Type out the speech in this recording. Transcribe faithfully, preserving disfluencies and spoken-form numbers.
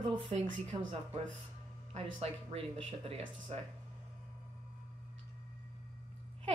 Little things he comes up with. I just like reading the shit that he has to say.